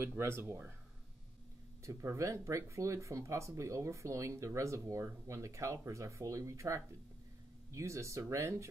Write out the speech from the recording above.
Reservoir. To prevent brake fluid from possibly overflowing the reservoir when the calipers are fully retracted, use a syringe.